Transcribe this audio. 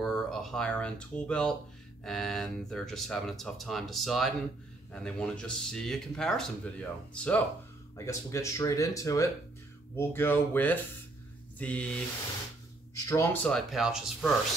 A higher end tool belt, and they're just having a tough time deciding, and they want to just see a comparison video. So I guess we'll get straight into it. We'll go with the Strongside pouches first.